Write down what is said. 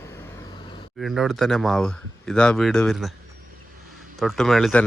വീടിന്റെ അവിടെ തന്നെ മാവ്. ഇതാ വീട് വരുന്നത്, തൊട്ട് മേളിൽ തന്നെ.